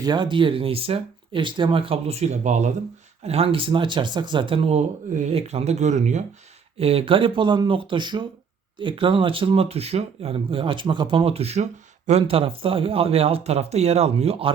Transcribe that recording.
VGA, diğerini ise HDMI kablosuyla bağladım. Hani hangisini açarsak zaten o ekranda görünüyor. Garip olan nokta şu: ekranın açılma tuşu, yani açma kapama tuşu ön tarafta ve alt tarafta yer almıyor.